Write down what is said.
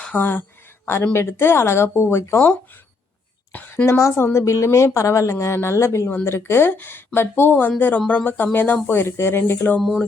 அரும்பு எடுத்து அழகாக பூ வைக்கும். இந்த மாதம் வந்து பில்லுமே பரவாயில்லைங்க, நல்ல பில் வந்திருக்கு. பட் பூ வந்து ரொம்ப ரொம்ப கம்மியாக தான் போயிருக்கு. 2 கிலோ 3.